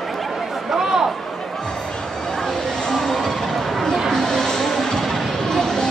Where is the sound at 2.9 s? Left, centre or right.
Centre.